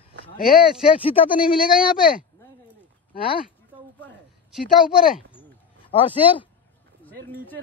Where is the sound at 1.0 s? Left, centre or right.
Centre.